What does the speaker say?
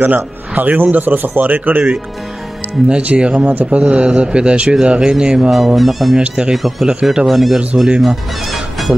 کنه هغې هم د سره څه خوارۍ کړې وي؟ نه چې هغه ماته پته ده، زه پیدا شوې د هغې نه یم او نښه میاشتې هغې په خپله خېټه باندې ګرځولې یم. خو.